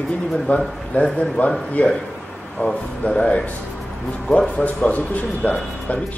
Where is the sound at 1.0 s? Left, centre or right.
Centre.